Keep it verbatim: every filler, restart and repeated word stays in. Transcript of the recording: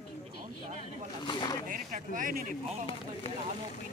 Direct అటువా నేను.